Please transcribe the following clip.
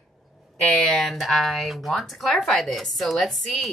And I want to clarify this. So let's see.